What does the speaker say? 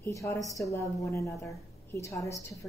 He taught us to love one another. He taught us to